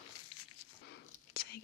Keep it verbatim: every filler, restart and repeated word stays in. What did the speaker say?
Zeige.